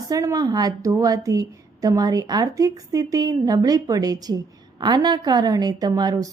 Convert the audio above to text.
વાસણમાં હાથ ધોવાથી તમારી આર્થિક સ્થિતિ નબળી પડે છે. આના કારણે તમારું